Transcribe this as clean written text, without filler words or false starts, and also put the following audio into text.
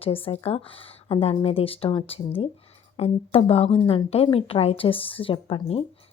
చేశాక దాని మీద ఇష్టం వచ్చింది. ఎంత బాగుందంటే మీరు ట్రై చేసి చెప్పండి.